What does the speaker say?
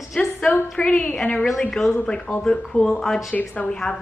It's just so pretty, and it really goes with like all the cool odd shapes that we have.